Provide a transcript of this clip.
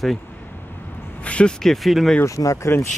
Wszystkie filmy już nakręciłem.